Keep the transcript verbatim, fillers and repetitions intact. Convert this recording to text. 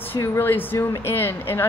To really zoom in and